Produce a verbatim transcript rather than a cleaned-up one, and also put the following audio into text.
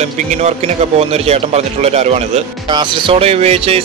പ്ലംബിങ്ങിന് വർക്കിനൊക്കെ പോകുന്ന ഒരു ചേട്ടൻ പറഞ്ഞിട്ടുള്ള ഒരു അറിവാണിത്. കാസ്റ്റിക് സോഡ ഉപയോഗിച്ച്.